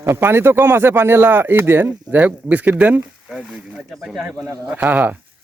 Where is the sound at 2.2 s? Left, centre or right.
Right.